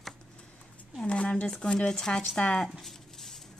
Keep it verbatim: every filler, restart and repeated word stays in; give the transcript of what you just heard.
And then I'm just going to attach that.